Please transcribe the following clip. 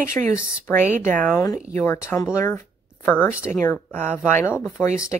Make sure you spray down your tumbler first and your vinyl before you stick.